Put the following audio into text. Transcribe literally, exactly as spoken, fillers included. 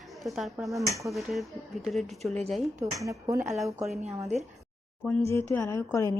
তো তারপর আমরা মুখ্য গেটের ভিতরে চলে যাই। তো ওখানে ফোন অ্যালাউ করেনি আমাদের। ফোন যেহেতু অ্যালাউ করেনি।